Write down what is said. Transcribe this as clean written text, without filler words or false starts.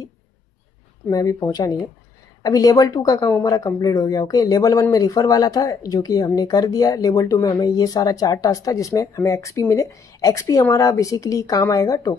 मैं अभी पहुंचा नहीं है। अभी लेवल 2 का काम हमारा कंप्लीट हो गया। ओके, लेवल 1 में रिफर वाला था जो कि हमने कर दिया। लेवल 2 में हमें ये सारा 4 टास्क था जिसमें हमें XP मिले। XP हमारा बेसिकली काम आएगा टोकन।